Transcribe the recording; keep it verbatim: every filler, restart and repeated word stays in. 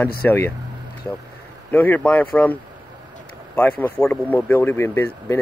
To sell you. So, know who you're buying from. Buy from Affordable Mobility. We've been